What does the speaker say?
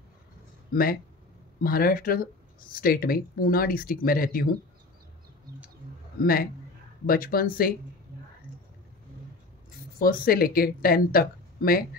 मैं महाराष्ट्र स्टेट में पूना डिस्ट्रिक्ट में रहती हूँ। मैं बचपन से फर्स्ट से लेके 10 तक मैं।